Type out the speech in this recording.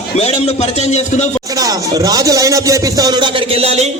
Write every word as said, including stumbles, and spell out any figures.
Madam ను పరిచయం చేసుకుందాం. అక్కడ రాజు లైన్ అప్ చేపిస్తా ఉన్నాడు, అక్కడికి వెళ్ళాలి.